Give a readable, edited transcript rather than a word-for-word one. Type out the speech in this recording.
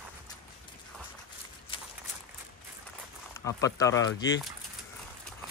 아빠 따라하기.